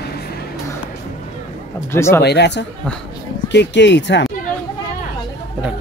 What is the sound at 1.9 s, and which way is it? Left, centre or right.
Speech, centre.